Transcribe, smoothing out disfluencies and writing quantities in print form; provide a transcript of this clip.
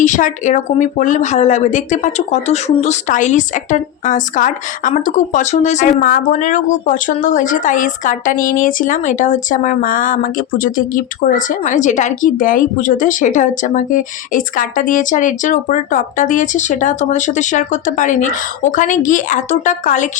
T shirt এরকমই পরলে ভালো লাগবে। দেখতে পাচ্ছ কত সুন্দর স্টাইলিশ একটা স্কার্ট, আমার তো খুব পছন্দ হয়েছে, আর মা বোনেরও খুব পছন্দ হয়েছে, তাই এই স্কার্টটা নিয়ে নিয়েছিলাম। এটা হচ্ছে আমার মা আমাকে পুজোতে গিফট করেছে, মানে যেটা আর কি দেয় পুজোতে, সেটা হচ্ছে আমাকে এই স্কার্টটা দিয়েছে। আর এর যে ওপরে টপটা দিয়েছে সেটা তোমাদের সাথে শেয়ার করতে পারিনি। ওখানে গিয়ে এতটা কালেকশন।